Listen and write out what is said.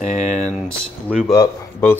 And lube up both